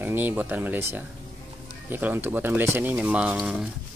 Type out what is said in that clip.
Yang ini buatan Malaysia. Okay, kalau untuk buatan Malaysia ni memang